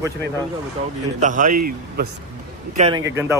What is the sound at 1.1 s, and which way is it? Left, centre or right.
A man's voice, right.